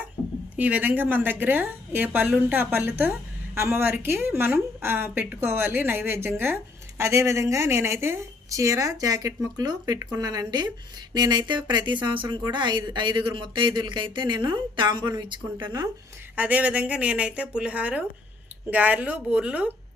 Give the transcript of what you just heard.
ఈ విధంగా మన దగ్గర ఏ పళ్ళు ఉంటే ఆ పళ్ళుతో అమ్మవారికి మనం పెట్టుకోవాలి నైవేద్యంగా. అదేవిధంగా నేనైతే చీర జాకెట్ ముక్కలు పెట్టుకున్నానండి. నేనైతే ప్రతి సంవత్సరం కూడా ఐదుగురు ముత్తైదులకైతే నేను తాంబూలం ఇచ్చుకుంటాను. అదేవిధంగా నేనైతే పులిహార, గారెలు, బూరెలు.